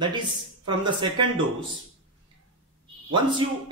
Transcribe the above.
That is from the second dose. Once you